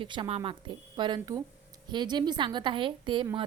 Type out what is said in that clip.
क्षमा मागते, परंतु हे जे मी सांगत आहे ते.